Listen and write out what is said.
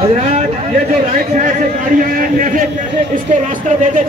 ये जो right side से गाड़ी आया ट्रैफिक, इसको रास्ता देते।